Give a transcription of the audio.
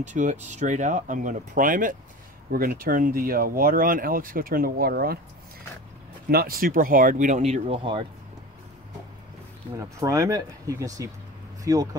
To it straight out. I'm going to prime it. We're going to turn the water on. Alex, go turn the water on. Not super hard. We don't need it real hard. I'm going to prime it. You can see fuel coming.